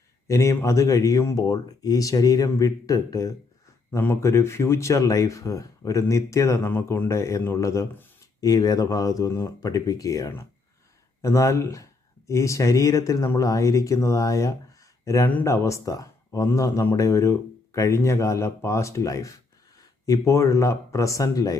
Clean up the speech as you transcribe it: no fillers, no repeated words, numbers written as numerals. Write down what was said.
ഇനിയും അത് കഴിയുമ്പോൾ ഈ ശരീരം വിട്ടിട്ട് നമുക്കൊരു ഫ്യൂച്ചർ ലൈഫ്, ഒരു നിത്യത നമുക്കുണ്ട് എന്നുള്ളത് ഈ വേദഭാഗത്തു നിന്ന് പഠിപ്പിക്കുകയാണ്. എന്നാൽ ഈ ശരീരത്തിൽ നമ്മളായിരിക്കുന്നതായ രണ്ടവസ്ഥ, ഒന്ന് നമ്മുടെ ഒരു കഴിഞ്ഞകാല പാസ്റ്റ് ലൈഫ്, ഇപ്പോഴുള്ള പ്രസൻറ്റ് ലൈഫ്.